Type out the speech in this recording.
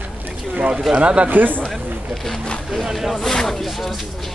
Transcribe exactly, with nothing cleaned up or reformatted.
Another kiss.